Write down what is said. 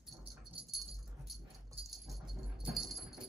(no speech)